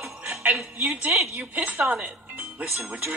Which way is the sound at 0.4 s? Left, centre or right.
Right.